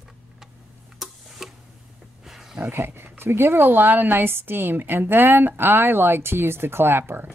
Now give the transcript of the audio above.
Okay, so we give it a lot of nice steam, and then I like to use the clapper.